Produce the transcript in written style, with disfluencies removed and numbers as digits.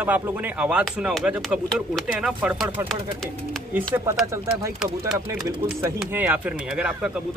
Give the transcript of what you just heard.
अब आप लोगों ने आवाज़ सुना होगा जब कबूतर उड़ते हैं ना फड़फड़ फड़फड़ करके, इससे पता चलता है भाई कबूतर अपने बिल्कुल सही हैं या फिर नहीं। अगर आपका कबूतर